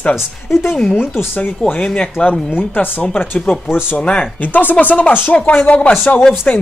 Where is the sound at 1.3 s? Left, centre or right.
Left.